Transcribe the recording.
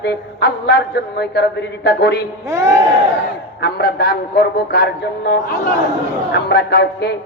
আল্লাহর জন্যই কারো বিরোধিতা করি? আমরা দান করব কার জন্য? আমরা কাউকে।